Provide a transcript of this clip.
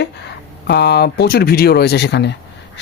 প্রচুর ভিডিও রয়েছে সেখানে।